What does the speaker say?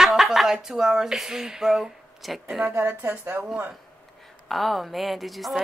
Off of like 2 hours of sleep, bro. Check that. And I got a test at 1. Oh man, did you study?